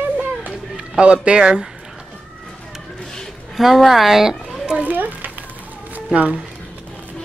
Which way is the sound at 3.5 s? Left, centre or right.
Centre.